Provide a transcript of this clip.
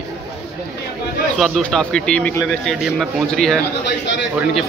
स्वादु स्टाफ की team Eklavya stadium में पहुंच रही है और इनकी।